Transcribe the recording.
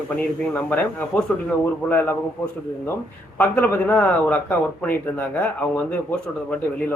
பண்ணியிருப்பீங்கன்னு நம்புறேன். நாங்கள் போஸ்ட் ஓட்டிருந்த ஊர் ஃபுல்லாக எல்லா பக்கமும் போஸ்ட் ஓட்டிருந்தோம். பக்கத்தில் பார்த்தீங்கன்னா ஒரு அக்கா ஒர்க் பண்ணிட்டு இருந்தாங்க. அவங்க வந்து போஸ்ட் ஓட்டுறதை பாட்டு வெளியில்.